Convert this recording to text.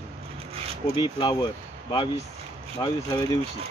कोबी फ्लावर 22व्या दिवशी.